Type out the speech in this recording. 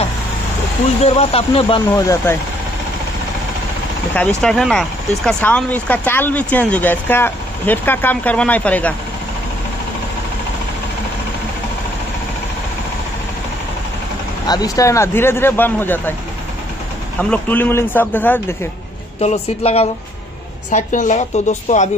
तो कुछ देर बाद अपने बंद हो जाता है। देखा अभी स्टार्ट है ना, तो इसका साउंड भी, इसका चाल भी चेंज हो गया। इसका हेड का काम करवाना ही पड़ेगा। अब स्टार्ट है ना, धीरे धीरे बंद हो जाता है। हम लोग टूलिंग वूलिंग सब देखा, देखे चलो सीट लगा दो, साइड पे लगा। तो दोस्तों अभी।